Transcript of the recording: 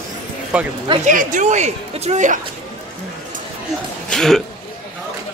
Fucking I can't do it! It's really hard.